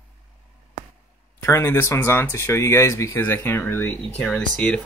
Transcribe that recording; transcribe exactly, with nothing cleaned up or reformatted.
Currently this one's on to show you guys because I can't really, you can't really see it if